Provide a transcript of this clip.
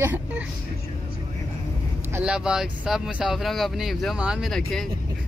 अल्लाह पाक सब मुसाफिरों को अपनी हिफ्ज़ अमान में रखे।